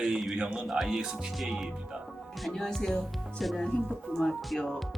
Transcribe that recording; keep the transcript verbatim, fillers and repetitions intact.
유형은 아이에스티제이입니다. 안녕하세요. 저는 행복부모학교.